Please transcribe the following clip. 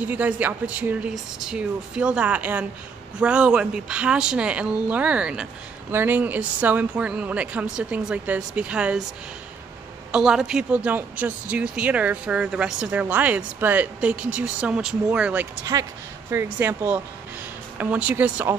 Give you guys the opportunities to feel that and grow and be passionate and learn. Learning is so important when it comes to things like this, because a lot of people don't just do theater for the rest of their lives, but they can do so much more, like tech, for example. I want you guys to all